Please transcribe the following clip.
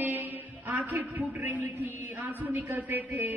आंखें फूट रही थी, आंसू निकलते थे।